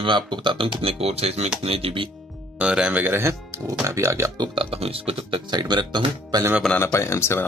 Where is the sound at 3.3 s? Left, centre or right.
Right.